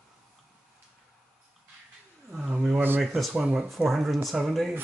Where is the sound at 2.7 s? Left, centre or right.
Right.